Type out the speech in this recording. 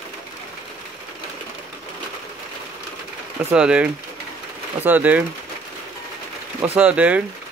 What's up, dude? What's up, dude? What's up, dude?